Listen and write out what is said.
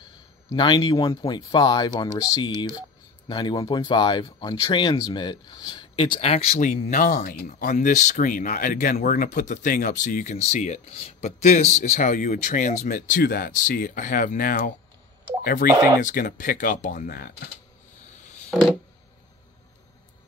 91.5 on receive, 91.5 on transmit. It's actually 9 on this screen. Again, we're going to put the thing up so you can see it. But this is how you would transmit to that. See, I have now, everything is going to pick up on that.